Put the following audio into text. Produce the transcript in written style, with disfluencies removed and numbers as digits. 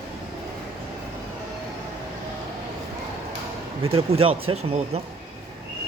ভিতরে পূজা হচ্ছে সম্ভবত।